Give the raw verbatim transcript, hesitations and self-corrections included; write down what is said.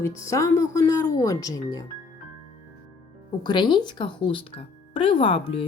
Від самого народження. Українська хустка приваблює.